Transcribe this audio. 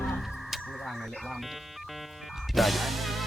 ได้อยู่